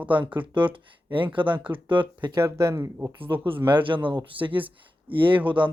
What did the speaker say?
44, Enka'dan 44, Peker'den 39, Mercan'dan 38, İEHO'dan.